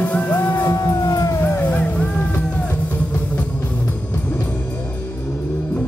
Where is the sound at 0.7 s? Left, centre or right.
Left.